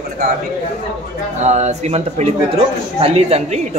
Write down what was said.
శ్రీమంత పెళ్లి కూతురు తల్లి తండ్రి ఇటు.